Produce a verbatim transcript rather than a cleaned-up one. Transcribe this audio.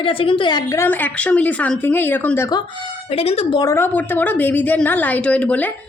এটা আছে কিন্তু এক গ্রাম একশো মিলি সামথিংয়ে, এরকম দেখো। এটা কিন্তু বড়রাও পড়তে পারো, বেবিদের না, লাইট ওয়েট বলে।